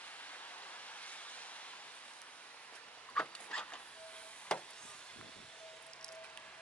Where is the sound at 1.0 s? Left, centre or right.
Left.